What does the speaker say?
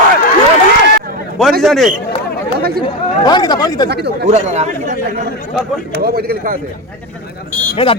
Point দিছে রে। Point কিতা, পয়েন্ট কিতা?